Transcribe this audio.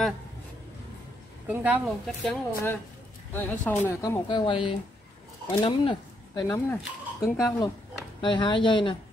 Cứng cáp luôn, chắc chắn luôn ha. Đây ở sau này có một cái quay nấm nè, tay nấm nè, cứng cáp luôn. Đây hai dây nè.